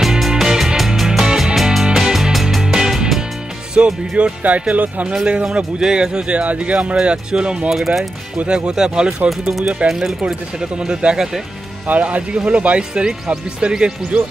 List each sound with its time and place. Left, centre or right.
0.0 s music: centre
3.7 s speech: right
4.4 s speech: right
5.2 s speech: right
6.4 s speech: right
7.0 s speech: right
7.7 s speech: centre
8.5 s speech: right
11.9 s speech: right